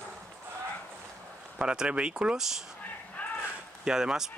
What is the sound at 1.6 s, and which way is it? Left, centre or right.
Speech, centre.